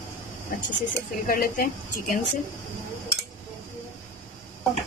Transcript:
अच्छे से इसे फिल कर लेते हैं चिकन से।